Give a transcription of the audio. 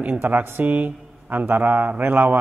Interaksi antara relawan.